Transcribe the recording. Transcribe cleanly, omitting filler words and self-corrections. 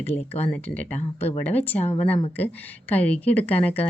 ഇതിലേക്ക് വന്നിട്ടുണ്ട് കേട്ടോ. അപ്പോൾ ഇവിടെ വെച്ചാകുമ്പോൾ നമുക്ക് കഴുകിയെടുക്കാനൊക്കെ.